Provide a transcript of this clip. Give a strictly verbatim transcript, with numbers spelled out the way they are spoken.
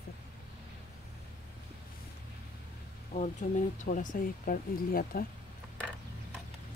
और जो मैंने थोड़ा सा ये कर लिया था।